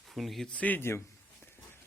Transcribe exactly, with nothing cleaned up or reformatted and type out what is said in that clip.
Фунгіцидів.